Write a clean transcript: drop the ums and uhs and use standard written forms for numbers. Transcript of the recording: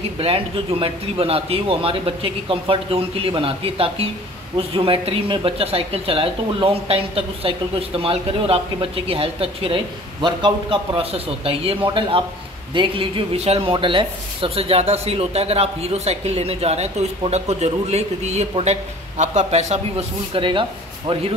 Brand जो geometry बनाती है वो हमारे बच्चे की कंफर्ट जोन के लिए बनाती है, ताकि उस ज्योमेट्री में बच्चा साइकिल चलाए तो वो लॉन्ग टाइम तक उस साइकिल को इस्तेमाल करे और आपके बच्चे की हेल्थ अच्छी रहे। वर्कआउट का प्रोसेस होता है। ये मॉडल आप देख लीजिए, विशाल मॉडल है, सबसे ज़्यादा सेल होता है। अगर आप हीरो साइकिल लेने जा रहे हैं तो इस प्रोडक्ट को ज़रूर लें, क्योंकि ये प्रोडक्ट आपका पैसा भी वसूल करेगा। और हीरो।